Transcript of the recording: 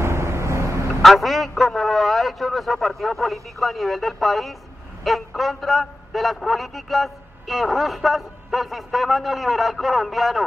Así como lo ha hecho nuestro partido político a nivel del país en contra de las políticas injustas del sistema neoliberal colombiano.